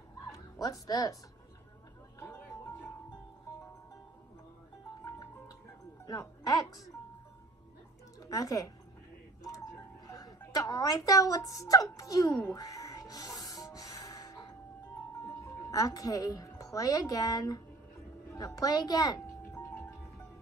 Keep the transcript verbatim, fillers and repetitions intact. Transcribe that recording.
What's this? No, X. Okay. Oh, I thought would stump you. Okay, play again. No, play again.